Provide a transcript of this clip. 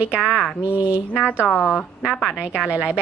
ฬิกา มีหน้าจอหน้าปัดนาฬิกาหลาย ๆ แบบ